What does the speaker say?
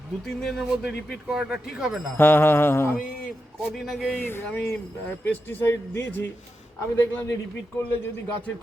2-3 দিনের মধ্যে রিপিট করাটা ঠিক হবে না। হ্যাঁ হ্যাঁ হ্যাঁ হ্যাঁ। আমি কদিন আগেই আমি পেস্টিসাইড দিয়েছি, আমি দেখলাম যে রিপিট করলে যদি গাছের।